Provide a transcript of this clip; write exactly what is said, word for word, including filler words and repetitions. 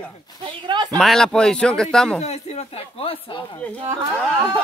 Más en la posición que estamos. Decir otra cosa.